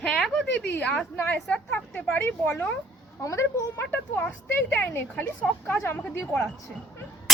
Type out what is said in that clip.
হ্যাঁ গো দিদি, আজ না এসে আর থাকতে পারি বলো? আমাদের বৌমাটা তো আসতেই দেয়নি, খালি সব কাজ আমাকে দিয়ে করাচ্ছে।